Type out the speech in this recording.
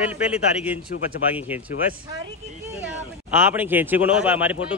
पहली तारीख खींचू पछे बाकी खींचू बस। आपने खींची को हमारी फोटो।